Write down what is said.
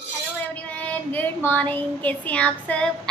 Hello everyone, good morning. कैसे हैं आप सब?